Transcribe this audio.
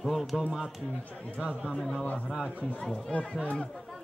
Gól domácich zaznamenáva hráč číslo 8.